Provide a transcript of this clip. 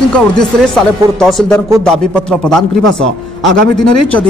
ଉଦ୍ଦେଶ୍ୟରେ ସାଲେପୁର ତହସିଲଦାରଙ୍କୁ ଦାବିପତ୍ର ପ୍ରଦାନ କରିବା ସହ ଆଗାମୀ ଦିନରେ ଯଦି।